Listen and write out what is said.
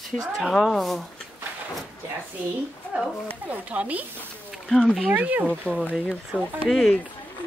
She's tall. Jessie. Hello. Hello, Tommy. Oh, beautiful boy. You're so big.